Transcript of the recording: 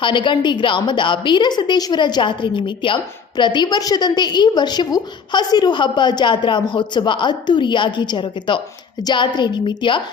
ಹನಗಂಡಿ ಗ್ರಾಮದ ಬೀರಸಿದ್ದೇಶ್ವರ ಜಾತ್ರೆ ನಿಮಿತ್ತ ಪ್ರತಿ ವರ್ಷದಂತೆ ಈ ವರ್ಷವೂ ಹಸಿರು ಹಬ್ಬ ಜಾತ್ರಾ ಮಹೋತ್ಸವ ಅದ್ದೂರಿಯಾಗಿ ಜರುಗಿತು. ಜಾತ್ರೆ ನಿಮಿತ್ತ.